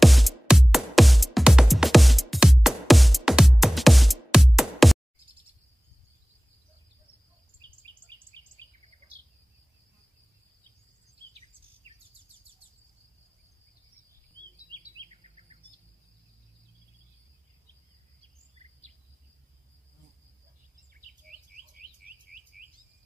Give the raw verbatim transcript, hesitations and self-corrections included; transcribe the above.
(no speech)